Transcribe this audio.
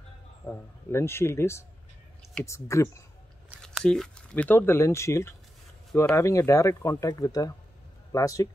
lens shield is its grip. See, without the lens shield, you are having a direct contact with the plastic.